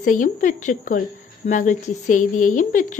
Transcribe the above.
பெற்றுக்கொள், மகிழ்ச்சி செய்தியையும் பெற்று.